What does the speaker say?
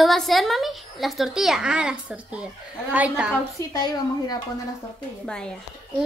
¿Qué va a hacer, mami? Las tortillas. Ah, las tortillas. Ahí una pausita ahí, vamos a ir a poner las tortillas. Vaya.